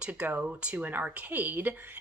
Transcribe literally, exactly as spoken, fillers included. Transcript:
to go to an arcade.